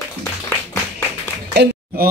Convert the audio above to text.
And